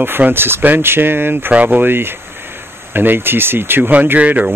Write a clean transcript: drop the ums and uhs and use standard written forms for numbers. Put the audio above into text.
Front suspension, probably an ATC 200 or